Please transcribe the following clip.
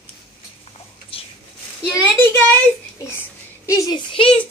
You ready, guys? This is his.